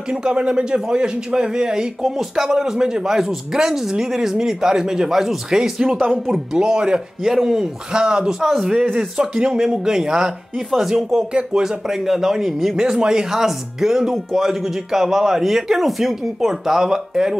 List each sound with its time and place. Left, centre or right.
0.1 s a man's voice: centre
7.9 s speech: centre